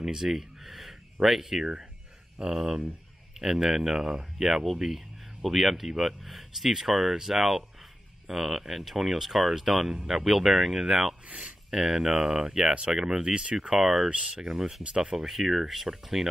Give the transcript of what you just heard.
270Z right here. And then, yeah, we'll be empty. But Steve's car is out. Antonio's car is done. That wheel bearing is out. And yeah, so I gotta move these two cars. I gotta move some stuff over here, sort of clean